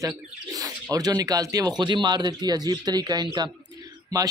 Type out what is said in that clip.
तक, और जो निकालती है वो खुद ही मार देती है। अजीब तरीका है इनका।